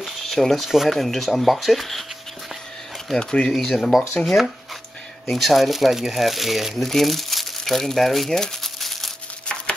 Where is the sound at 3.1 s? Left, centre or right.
Centre.